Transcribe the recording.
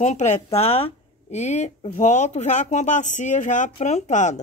Completar e volto já com a bacia já plantada.